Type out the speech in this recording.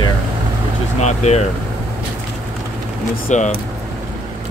There. They're just not there. And this.